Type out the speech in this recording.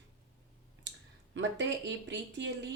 ಮತ್ತು ಈ ಪ್ರೀತಿಯಲ್ಲಿ.